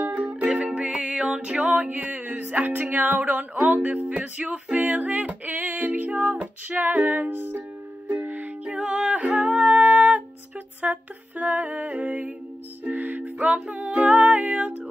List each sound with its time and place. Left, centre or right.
0.2 s music: right
0.5 s music: centre
1.9 s music: right
8.1 s music: right
8.6 s music: centre